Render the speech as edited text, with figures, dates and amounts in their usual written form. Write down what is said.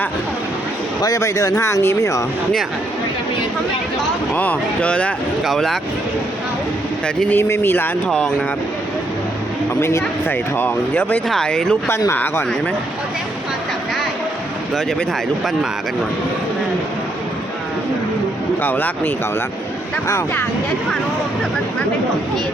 ว่าจะไปเดินห้างนี้ไม่เหรอ เนี่ย อ๋อ เจอแล้วเก่าลัก แต่ที่นี้ไม่มีร้านทองนะครับ เขาไม่ฮิตใส่ทอง เดี๋ยวไปถ่ายรูปปั้นหมาก่อนใช่ไหม เขาแจ้งความจับได้ เราจะไปถ่ายรูปปั้นหมากันก่อน เก่าลักนี่เก่าลัก แต่ อ้าว บางอย่างเนี่ยที่ผ่านโอมแต่มันเป็นของจีน.